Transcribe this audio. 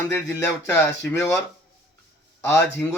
नांदेड जिल्ह्याच्या सीमेवर आज हिंगोली.